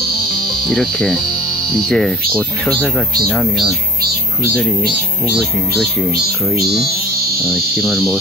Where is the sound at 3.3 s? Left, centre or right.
Centre.